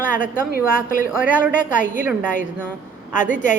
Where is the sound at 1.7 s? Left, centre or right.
Left.